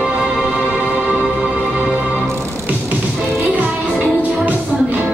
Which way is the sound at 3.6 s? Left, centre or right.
Right.